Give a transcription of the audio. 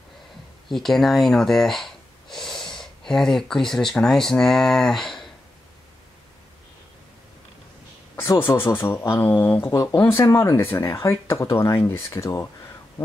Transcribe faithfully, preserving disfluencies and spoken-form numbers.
行けないので、部屋でゆっくりするしかないですね。そうそうそうそう。あのー、ここ温泉もあるんですよね。入ったことはないんですけど、